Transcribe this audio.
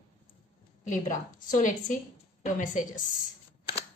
Libra. So let's see your messages.